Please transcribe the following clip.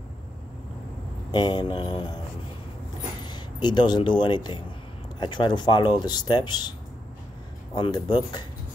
And it doesn't do anything. I try to follow the steps on the book.